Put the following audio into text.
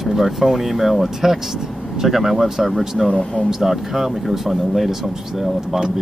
Me by phone, email, or text. Check out my website, richnotohomes.com. You can always find the latest homes for sale at the bottom of